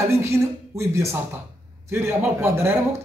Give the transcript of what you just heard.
Habeenkiina way biyo saartaa. Fiiriya, malabku waa dareere, mogta.